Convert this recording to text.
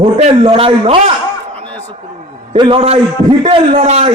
ভোটের লড়াই নয়, এ লড়াই ভিটের লড়াই।